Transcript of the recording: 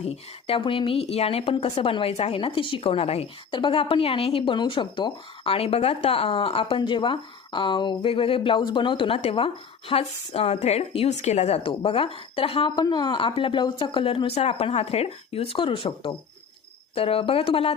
त्यामुळे मी याने पण कसं बनवायचं आहे ना ते शिकवणार आहे. तर बघा, आपण यानेही बनवू शकतो. आणि बघा, आपण जेव्हा वेगवेगळे ब्लाऊज बनवतो ना तेव्हा हाच थ्रेड यूज केला जातो. बघा, तर हा आपण आपल्या ब्लाऊजचा कलरनुसार आपण हा थ्रेड यूज करू शकतो. तर बघा, तुम्हाला.